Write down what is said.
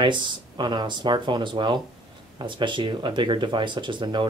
Nice on a smartphone as well, especially a bigger device such as the Note.